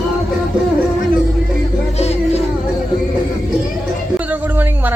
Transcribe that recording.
મિત્રો, good morning. મારા.